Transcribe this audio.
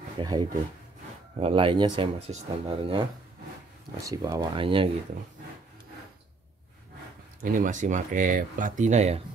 Pakai HID. Nah, lainnya saya masih standarnya, masih bawaannya gitu. Ini masih pakai platina ya.